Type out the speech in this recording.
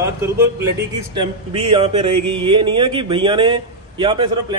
बात करूँ तो प्लेटी की स्टैंप भी यहाँ पे रहेगी। ये नहीं है कि भैया ने यहाँ पे सिर्फ।